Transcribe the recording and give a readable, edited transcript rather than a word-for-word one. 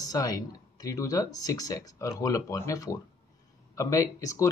Sign 3 2 जा 6x और whole upon में 4। अब मैं इसको